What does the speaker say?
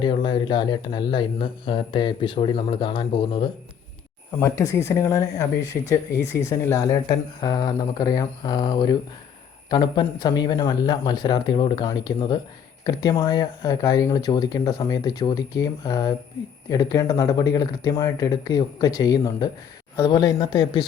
ഉള്ള ഒരു ലാലേട്ടനല്ല ഇന്നത്തെ എപ്പിസോഡിൽ നമ്മൾ കാണാൻ പോകുന്നത്. മറ്റ് സീസണുകളെ അപേക്ഷിച്ച് ഈ സീസണിൽ ലാലേട്ടൻ നമുക്കറിയാം ഒരു തണുപ്പൻ സമീപനമല്ല മത്സരാർത്ഥികളോട് കാണിക്കുന്നത്. കൃത്യമായ കാര്യങ്ങൾ ചോദിക്കേണ്ട സമയത്ത് ചോദിക്കുകയും എടുക്കേണ്ട നടപടികൾ കൃത്യമായിട്ട് എടുക്കുകയൊക്കെ ചെയ്യുന്നുണ്ട്. അതുപോലെ ഇന്നത്തെ.